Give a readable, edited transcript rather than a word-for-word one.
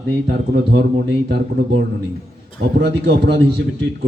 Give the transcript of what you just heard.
নেই, তার কোনো ধর্ম নেই, তার কোনো বর্ণ নেই। অপরাধীকে অপরাধী হিসেবে ট্রিট।